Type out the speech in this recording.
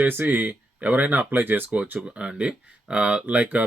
చేసి ఎవరైనా అప్లై చేసుకోవచ్చు అండి. లైక్.